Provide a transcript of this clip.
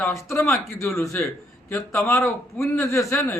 શાસ્ત્રમાં કીધેલું છે કે તમારો પુણ્ય જે છે ને.